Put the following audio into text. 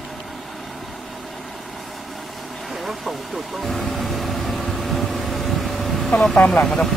ถ้าเราตามหลังมันจะ